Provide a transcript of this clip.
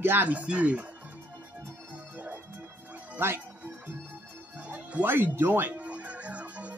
Gotta be serious. Like, what are you doing?